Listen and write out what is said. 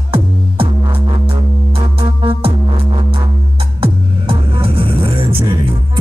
DJ.